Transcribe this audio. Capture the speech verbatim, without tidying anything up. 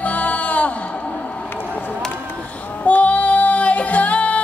Ой,